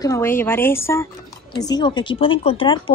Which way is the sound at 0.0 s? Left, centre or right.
Centre.